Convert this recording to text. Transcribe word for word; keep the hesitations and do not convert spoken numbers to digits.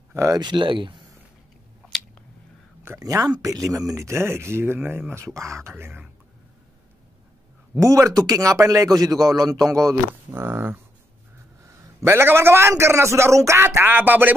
Habis lagi. Gak nyampe lima menit aja kan masuk akal emang. Bubar tukik, ngapain lagi kau situ kau lontong kau tuh. Nah. Baiklah kawan-kawan, karena sudah rungkat, apa boleh.